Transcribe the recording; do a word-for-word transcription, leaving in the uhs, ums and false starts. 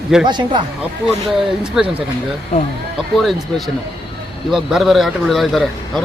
ಅಪ್ಪು ಅಂದರೆ inspiration sir ನಮಗೆ. ಅಪ್ಪು ಅವರೇ ಇನ್ಸ್ಪಿರೇಷನ್. ಇವಾಗ ಬೇರೆ ಬೇರೆ ಆಟಗಳೆಲ್ಲ ಇದ್ದಾರೆ ಅವ್ರ.